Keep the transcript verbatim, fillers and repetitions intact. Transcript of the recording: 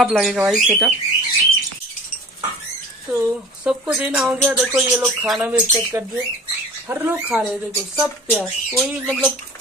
लगेगा भाई सेटअप। तो सबको देना हो गया। देखो ये लोग खाना भी स्टार्ट कर दिए, हर लोग खा रहे हैं। देखो सब प्यार, कोई मतलब।